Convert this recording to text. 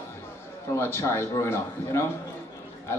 From a child growing up, you know? I